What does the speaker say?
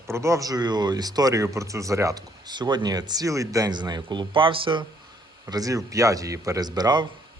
Продовжую історію про цю зарядку. Сьогодні я цілий день з нею колупався, разів 5 її перезбирав.